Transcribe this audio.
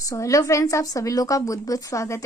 So hello friends, आप सभी लोग का बहुत बहुत स्वागत है।